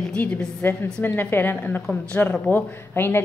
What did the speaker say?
لذيذ بزاف. نتمنى فعلا انكم تجربوه. غينال.